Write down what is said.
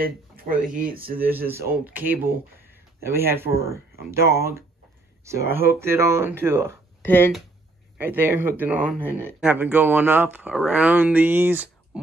For the heat, so there's this old cable that we had for dog. So I hooked it on to a pin right there, hooked it on, and it have it going up around these.